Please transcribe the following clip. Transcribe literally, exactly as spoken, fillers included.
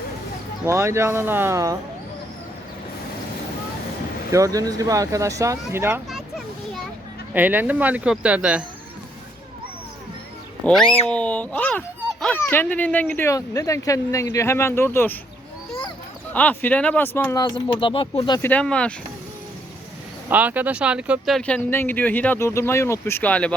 Vay canına. Gördüğünüz gibi arkadaşlar, Hira eğlendin mi helikopterde? Oo, ah, ah kendiliğinden gidiyor. Neden kendinden gidiyor? Hemen durdur. Ah, frene basman lazım burada. Bak burada fren var. Arkadaş, helikopter kendinden gidiyor. Hira durdurmayı unutmuş galiba.